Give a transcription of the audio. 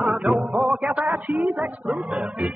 Don't forget that she's exclusive.